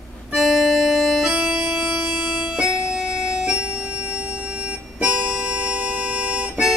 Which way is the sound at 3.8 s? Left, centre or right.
Right.